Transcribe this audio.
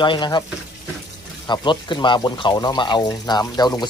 อยนะครับ ขับรถขึ้นมาบนเขาเนาะมาเอาน้ำเดี๋ยวลุง